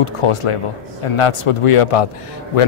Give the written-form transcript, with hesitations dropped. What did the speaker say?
Root cause level, and that's what we are about. We're